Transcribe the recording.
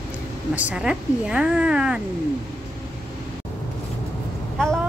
Masarap yan. Hello.